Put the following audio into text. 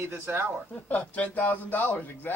This hour. $10,000, exactly.